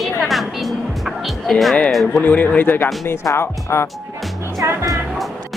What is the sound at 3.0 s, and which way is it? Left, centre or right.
Speech, left.